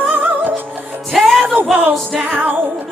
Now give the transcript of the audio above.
Tear the walls down.